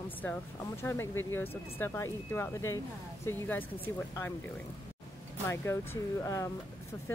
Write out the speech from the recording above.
Stuff. I'm gonna try to make videos of the stuff I eat throughout the day so you guys can see what I'm doing. My go-to.